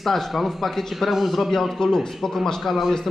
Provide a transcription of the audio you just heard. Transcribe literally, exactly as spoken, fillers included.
Staśka, on w pakiecie premium zrobi autko lux. Spoko masz kanał, jestem.